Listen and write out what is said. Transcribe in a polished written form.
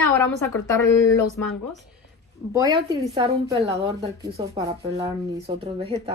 Ahora vamos a cortar los mangos. Voy a utilizar un pelador del que uso para pelar mis otros vegetales.